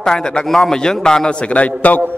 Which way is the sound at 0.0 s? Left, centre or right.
Centre.